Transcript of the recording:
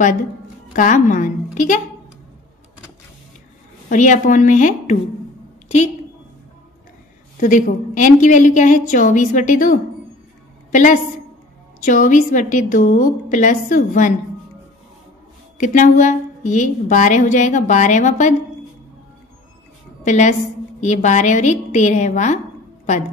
पद का मान, ठीक है, और ये अपॉन में है 2, ठीक। तो देखो n की वैल्यू क्या है, 24/2 प्लस 24/2 प्लस 1 कितना हुआ, ये 12 हो जाएगा, 12वां पद प्लस ये 12 और 1 13वां पद।